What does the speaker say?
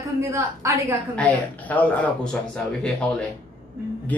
Kamida, adhigaa kamida. Ay, xool anaa kuusoo xisaaba wixii xool eh.